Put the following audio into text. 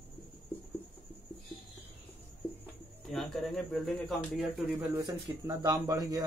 यहाँ करेंगे building account DR to revaluation, कितना दाम बढ़ गया।